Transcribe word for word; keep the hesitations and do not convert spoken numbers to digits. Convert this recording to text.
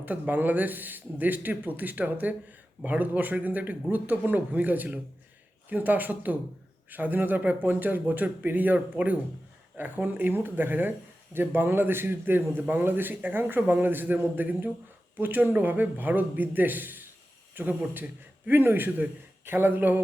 অর্থাৎ বাংলাদেশ দেশটির প্রতিষ্ঠা হতে ভারতবর্ষের কিন্তু একটি গুরুত্বপূর্ণ ভূমিকা ছিল। কিন্তু তা সত্ত্বেও স্বাধীনতার প্রায় পঞ্চাশ বছর পেরিয়ে যাওয়ার পরেও এখন এই মুহূর্তে দেখা যায় যে বাংলাদেশিদের মধ্যে, বাংলাদেশি একাংশ বাংলাদেশিদের মধ্যে কিন্তু প্রচণ্ডভাবে ভারত বিদ্বেষ চোখে পড়ছে বিভিন্ন ইস্যুতে, খেলাধুলা হোক।